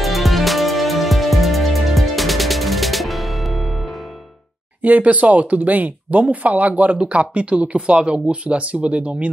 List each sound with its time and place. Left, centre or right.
0.0 s music: centre
4.8 s speech: right